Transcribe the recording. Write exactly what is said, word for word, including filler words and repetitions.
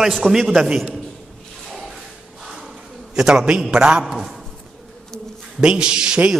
Isso comigo, Davi? Eu estava bem brabo, bem cheio.